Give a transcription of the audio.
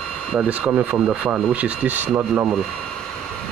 that is coming from the fan, which is this is not normal.